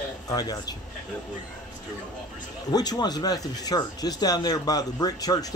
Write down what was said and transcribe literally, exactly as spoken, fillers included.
I got you. It was. Which one's the Methodist church? It's down there by the brick church.